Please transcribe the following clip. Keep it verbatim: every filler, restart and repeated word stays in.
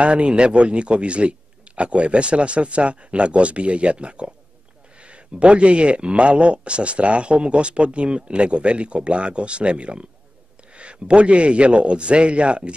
Dani nevoljnikovi zli, ako je vesela srca, na gozbi je jednako. Bolje je malo sa strahom gospodnjim nego veliko blago s nemirom. Bolje je jelo od zelja gdje